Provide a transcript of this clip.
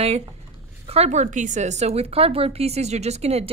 Cardboard pieces. So with cardboard pieces, you're just gonna